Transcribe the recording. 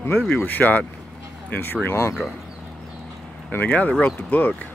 The movie was shot in Sri Lanka, and the guy that wrote the book